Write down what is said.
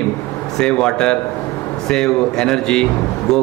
Save water, save energy, go.